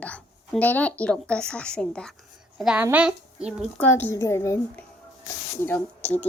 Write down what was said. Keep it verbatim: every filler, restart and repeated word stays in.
근데는 이렇게 샀습니다. 그 다음에 이 물고기들은 이렇게.